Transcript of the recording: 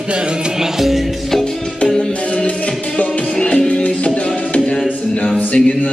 Down, took my hand, stopped, and the man on the jukebox, and then we started dancing. Now I'm singing.